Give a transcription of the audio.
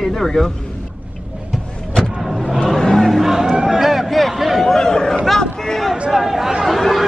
Hey, there we go. Okay.